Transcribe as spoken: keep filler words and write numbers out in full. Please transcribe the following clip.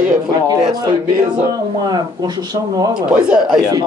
Foi teto, foi mesa. Uma, uma construção nova. Pois é, aí foi.